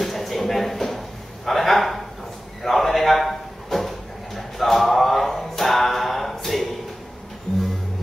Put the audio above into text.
ชัดเจนมาก เอาละครับ ร้องได้ไหมครับ 2 3 4